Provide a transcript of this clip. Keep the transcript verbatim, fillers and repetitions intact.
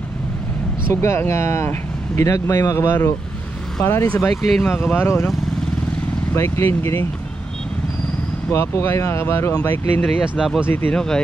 Suga nga ginagmay mga kabaro. Para ni sa bike lane mga kabaro, no? Bike lane gini. Gwapo kay mga kabaro ang bike lane diri sa Davao City, no, kay.